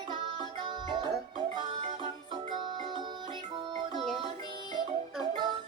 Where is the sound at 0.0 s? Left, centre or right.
Centre.